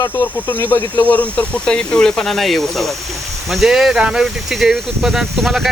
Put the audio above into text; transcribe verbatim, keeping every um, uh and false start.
प्लॉटवर कुठूनही बघितलं वरून तर कुठंही पिवळेपणा नाही आहे उसावर. म्हणजे रामा ॲग्रोटेकची जैविक उत्पादन तुम्हाला काय?